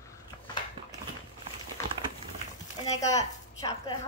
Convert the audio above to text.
And I got chocolate.